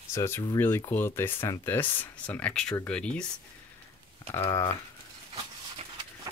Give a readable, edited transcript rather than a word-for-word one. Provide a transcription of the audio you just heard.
So it's really cool that they sent this, some extra goodies.